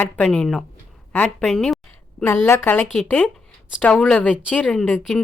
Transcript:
Add பண்ணிடணும். Add பண்ணி நல்லா கலக்கிட்டு ஸ்டவ்வில் வச்சு 2 கிண்டு.